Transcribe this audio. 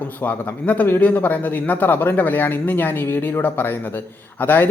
സ്വാഗതം. ഇന്നത്തെ വീഡിയോ എന്ന് പറയുന്നത് ഇന്നത്തെ റബ്ബറിന്റെ വിലയാണ് ഇന്ന് ഞാൻ ഈ വീഡിയോയിലൂടെ പറയുന്നത്. അതായത്